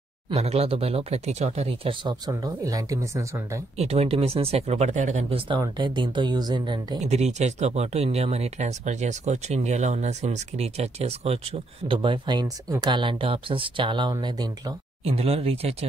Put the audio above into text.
మనకులా దుబాయ్లో ప్రతి చోట రీఛార్జ్ షాప్స్ ఉండవు, ఇలాంటి మిషన్స్ ఉంటాయి. ఇటువంటి మిషన్స్ ఎక్కడ పడితే అక్కడ కనిపిస్తూ ఉంటాయి. దీంతో యూజ్ ఏంటంటే ఇది రీఛార్జ్ తో పాటు India money transfer చేసుకోవచ్చు, ఇండియాలో ఉన్న సిమ్స్ కి రీఛార్జ్ చేసుకోవచ్చు, దుబాయ్ ఫైన్స్, ఇంకా అలాంటి ఆప్షన్స్ చాలా ఉన్నాయి దీంట్లో. ఇందులో రీఛార్జ్.